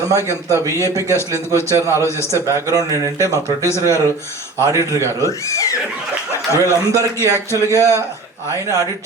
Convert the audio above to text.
సినిమాకి ఇంత విఐపి గెస్ట్లు ఎందుకు వచ్చారని ఆలోచిస్తే బ్యాక్గ్రౌండ్ ఏంటంటే, మా ప్రొడ్యూసర్ గారు ఆడిటర్ గారు. వీళ్ళందరికీ యాక్చువల్గా ఆయన ఆడిట్.